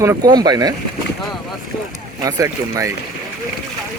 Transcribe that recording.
মানে কম পাই না, মাছ একদম নাই।